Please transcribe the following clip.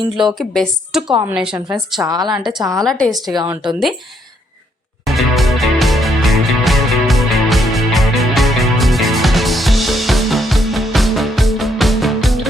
దీంట్లోకి best combination friends, చాలా అంటే చాలా టేస్టీగా ఉంటుంది.